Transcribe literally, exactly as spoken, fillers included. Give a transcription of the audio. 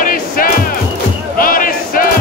Barissa! Barissa!